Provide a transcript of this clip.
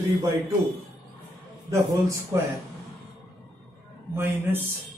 3 by 2 the whole square minus.